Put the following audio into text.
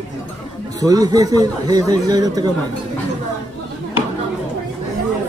そういう平成時代だったかも。